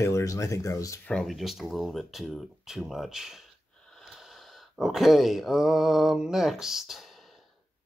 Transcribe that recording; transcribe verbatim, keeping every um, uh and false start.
And I think that was probably just a little bit too, too much. Okay, um, next.